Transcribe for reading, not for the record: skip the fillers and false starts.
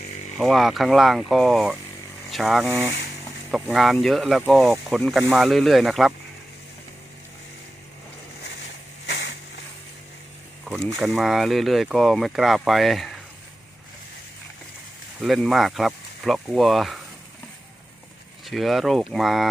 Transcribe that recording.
เพราะว่าข้างล่างก็ ช้าง ตกงานเยอะแล้วก็ขนกันมาเรื่อยๆนะครับ ขนกันมาเรื่อยๆ ก็ไม่กล้าไป เล่นมากครับ เพราะกลัว เชื้อโรคมา